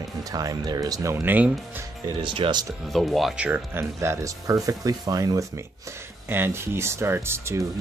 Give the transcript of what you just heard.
In time, there is no name. It is just the Watcher, and that is perfectly fine with me. And he starts to,